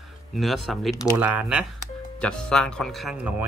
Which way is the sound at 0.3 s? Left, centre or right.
Centre.